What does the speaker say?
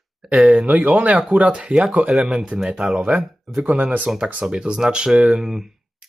No i one akurat jako elementy metalowe wykonane są tak sobie, to znaczy.